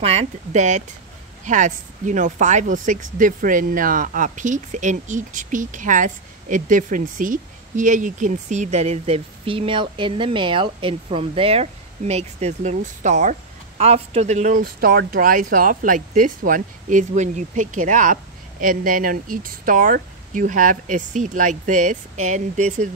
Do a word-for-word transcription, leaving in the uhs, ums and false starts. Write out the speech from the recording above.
Plant that has, you know, five or six different uh, uh, peaks, and each peak has a different seed. Here you can see that is the female and the male, and from there makes this little star. After the little star dries off, like this one, is when you pick it up, and then on each star you have a seed like this, and this is